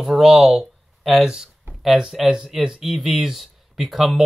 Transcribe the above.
Overall, as EVs become more.